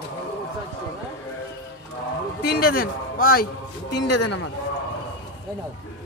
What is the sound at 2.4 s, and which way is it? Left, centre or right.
A man's voice, left.